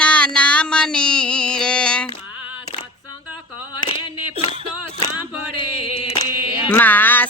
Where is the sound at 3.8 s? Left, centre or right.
Centre.